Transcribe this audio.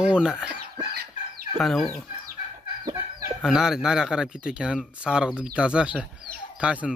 Qani u nariga qarab ketayotgan sariqni bittasi shu Tayson.